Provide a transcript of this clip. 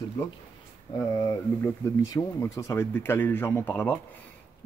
Le bloc d'admission, donc ça va être décalé légèrement par là-bas.